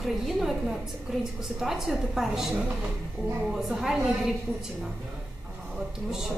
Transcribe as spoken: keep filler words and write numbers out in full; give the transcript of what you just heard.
Україну, як на українську ситуацію теперішню у загальній грі Путіна. От, тому що